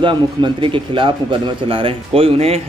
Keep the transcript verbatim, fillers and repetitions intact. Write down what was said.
मुख्यमंत्री के खिलाफ मुकदमा चला रहे हैं। कोई उन्हें।